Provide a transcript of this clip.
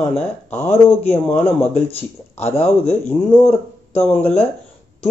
ஆரோக்கியமான மகிழ்ச்சி, அதாவது இன்னொருத்தவங்களை.